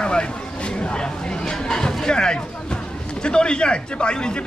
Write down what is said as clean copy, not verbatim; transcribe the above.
来，这来，这多你这，这肉油这。